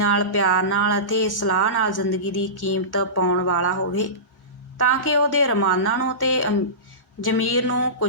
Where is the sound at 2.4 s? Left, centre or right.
Left.